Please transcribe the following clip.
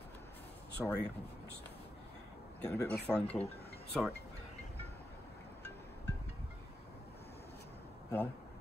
Sorry, I'm just getting a bit of a phone call. Sorry. Hello?